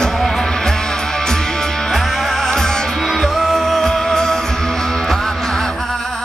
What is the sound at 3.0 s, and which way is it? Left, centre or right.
Music, centre.